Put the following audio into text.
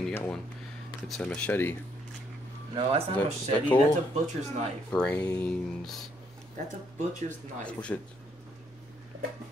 You got one. It's a machete. No, that's not a machete. Cool? That's a butcher's knife. Brains. That's a butcher's knife. Squish it.